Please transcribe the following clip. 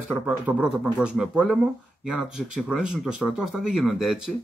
τον Πρώτο Παγκόσμιο Πόλεμο, για να τους εκσυγχρονίσουν το στρατό. Αυτά δεν γίνονται έτσι.